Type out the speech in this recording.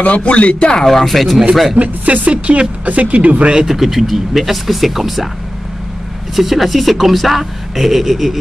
Pour l'État, en fait, mon frère. Mais c'est ce qui devrait être que tu dis. Mais est-ce que c'est comme ça? C'est cela. Si c'est comme ça,